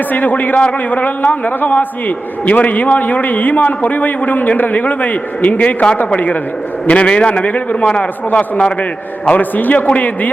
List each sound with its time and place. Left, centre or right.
0.1 s a man's voice: left